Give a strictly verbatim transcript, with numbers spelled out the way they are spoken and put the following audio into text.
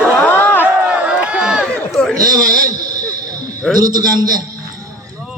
এ ভাই, এই, দ্রুত গান গা।